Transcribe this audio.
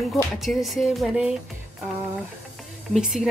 इनको अच्छे से मैंने मिक्सी।